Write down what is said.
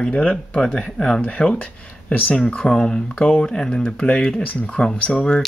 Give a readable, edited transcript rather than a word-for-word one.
You did it, but the hilt is in chrome gold, and then the blade is in chrome silver.